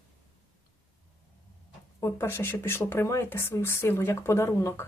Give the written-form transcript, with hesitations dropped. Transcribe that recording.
От перше, що пішло, приймаєте свою силу як подарунок.